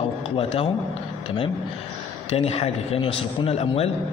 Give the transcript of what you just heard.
أقواتهم، تمام. تاني حاجة كانوا يسرقون الأموال.